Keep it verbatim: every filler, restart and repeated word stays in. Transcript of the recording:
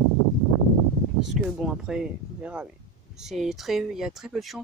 Parce que bon, après, on verra, mais c'est très, il y a très peu de chances.